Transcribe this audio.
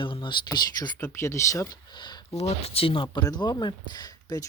У нас 1150 Вт. Ціна перед вами. 5.